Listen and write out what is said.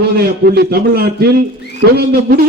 புள்ளி தமிழ்நாட்டில் துவங்க முடியும்.